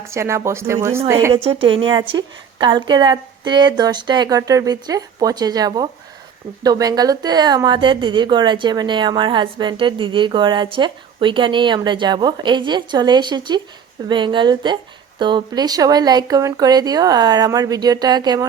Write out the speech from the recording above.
লাগছে না বসতে 2 দিন হয়ে গেছে ট্রেনে আছি। কালকে রাত্রে 10টা 11টার ভিতরে পৌঁছে যাব। তো বেঙ্গালুরুতে আমাদের দিদির ঘর আছে, মানে আমার হাজব্যান্ডের দিদির ঘর আছে, ওইখানেই আমরা যাব। এই যে চলে এসেছি বেঙ্গালুরুতে। তো প্লিজ সবাই লাইক কমেন্ট করে দিও, আর আমার ভিডিওটা কেমন।